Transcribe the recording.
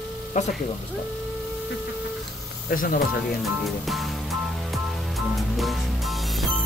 Pásate donde está. Eso no va a salir en el video. Cuando.